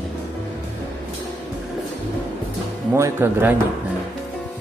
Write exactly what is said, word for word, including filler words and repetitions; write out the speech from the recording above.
Мойка гранитная.